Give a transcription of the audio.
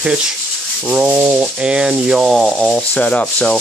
Pitch, roll, and yaw all set up. So